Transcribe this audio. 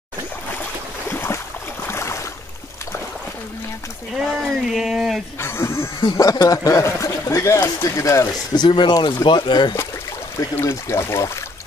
There he is. Big ass sticking at us. Zoom in on his butt there. Take the lens cap off.